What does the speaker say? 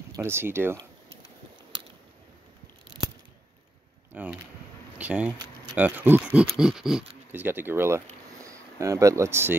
What does he do? Oh, okay. He's got the gorilla. But let's see.